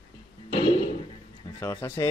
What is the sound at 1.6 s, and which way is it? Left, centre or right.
Speech, centre.